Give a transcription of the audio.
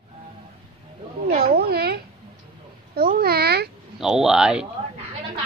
Ngủ hả? Ngủ hả? Ngủ rồi.